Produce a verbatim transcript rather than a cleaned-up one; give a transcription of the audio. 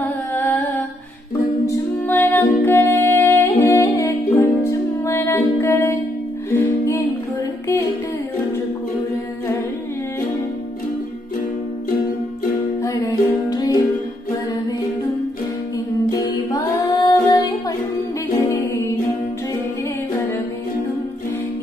கொஞ்சம் மைனாக்களே, கொஞ்சம் மைனாக்களே, என் குரல் கேட்டு ஒன்று கூடுங்கள். அட இன்றே வர வேண்டும் என் தீபாவளி பண்டிகை, இன்றே வர வேண்டும்.